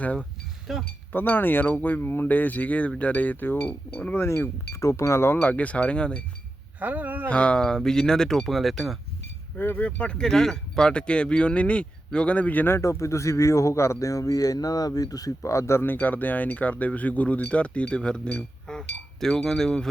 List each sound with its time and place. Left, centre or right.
0.0 s speech: left
0.7 s speech: centre
1.1 s speech: left
4.4 s speech: left
5.4 s speech: left
6.7 s speech: right
7.3 s speech: centre
9.6 s speech: left
10.2 s speech: centre; by 12.7 s left
12.7 s speech: left
15.9 s speech: left; by 19.9 s centre